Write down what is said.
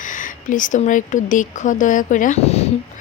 Please তোমরা একটু দেখো দয়া করে।